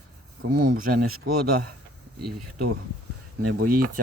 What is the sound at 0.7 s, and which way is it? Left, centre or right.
Speech, right.